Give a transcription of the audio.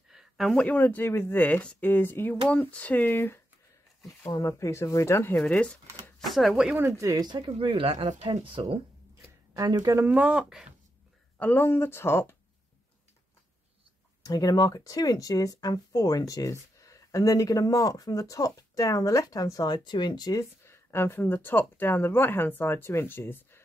And what you want to do with this is you want to find my piece I've already done, here it is. So what you want to do is take a ruler and a pencil, and you're going to mark along the top. You're going to mark at 2 inches and 4 inches, and then you're going to mark from the top down the left hand side 2 inches, and from the top down the right hand side 2 inches.